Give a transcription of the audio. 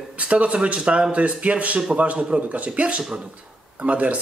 Z tego, co wyczytałem, to jest pierwszy poważny produkt, znaczy pierwszy produkt Madersa.